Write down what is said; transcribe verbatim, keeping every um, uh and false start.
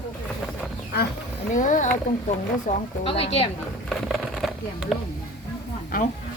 อ่ะอันนี้เอาตรงๆได้สองตัว เอาไปแก้มดิ แก้มลง เอา